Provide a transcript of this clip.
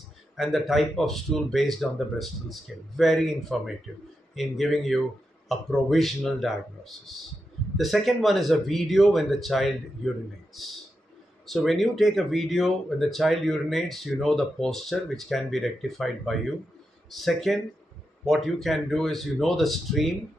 and the type of stool based on the Bristol scale. Very informative in giving you a provisional diagnosis. The second one is a video when the child urinates. So when you take a video when the child urinates, you know the posture, which can be rectified by you. Second, what you can do is you know the stream.